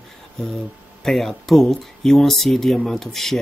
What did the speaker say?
payout pool, you won't see the amount of